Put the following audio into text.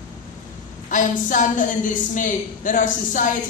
I am saddened and in dismay that our society